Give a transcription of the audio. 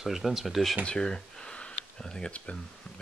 So there's been some additions here. I think it's been